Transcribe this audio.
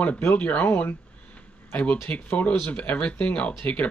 Want to build your own, I will take photos of everything. I'll take it